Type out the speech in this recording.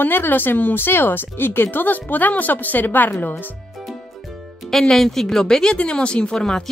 Ponerlos en museos y que todos podamos observarlos. En la enciclopedia tenemos información.